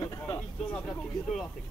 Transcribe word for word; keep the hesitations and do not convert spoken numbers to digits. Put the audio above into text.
Idź do nawratki, idź do lasek.